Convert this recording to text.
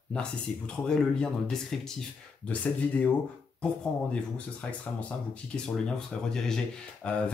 narcissique. Vous trouverez le lien dans le descriptif de cette vidéo pour prendre rendez-vous. Ce sera extrêmement simple. Vous cliquez sur le lien, vous serez redirigé vers